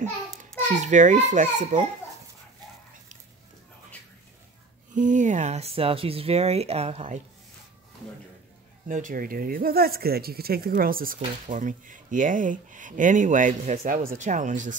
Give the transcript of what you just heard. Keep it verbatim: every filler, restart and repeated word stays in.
She's very flexible. Yeah, so she's very, uh, hi. No jury duty. No jury duty. Well, that's good. You could take the girls to school for me. Yay. Anyway, because that was a challenge this